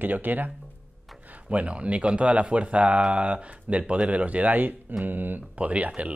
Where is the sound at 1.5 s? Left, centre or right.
Right.